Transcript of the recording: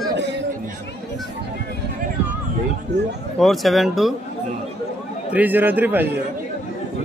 472 30350.